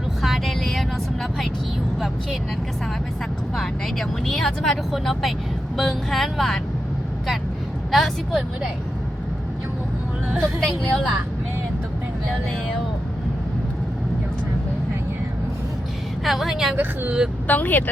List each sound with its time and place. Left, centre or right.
0.2 s vehicle: centre
3.5 s speech: centre
7.9 s speech: centre
10.6 s a woman's voice: centre
16.2 s speech: centre
17.4 s speech: left